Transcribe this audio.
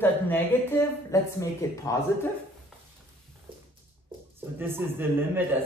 That negative, let's make it positive. So this is the limit as